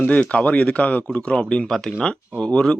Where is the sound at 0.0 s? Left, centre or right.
Left.